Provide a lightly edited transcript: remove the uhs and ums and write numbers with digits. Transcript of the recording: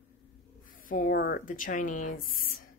for the Chinese.